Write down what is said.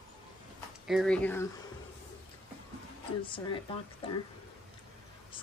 Area is right back there.